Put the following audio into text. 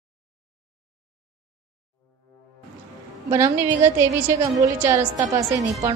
બનાવની વિગત એવી છે કે અમરોલી ચાર રસ્તા પાસે નેપાળ.